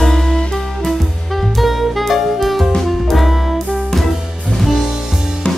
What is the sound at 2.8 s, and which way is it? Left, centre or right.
Music, centre.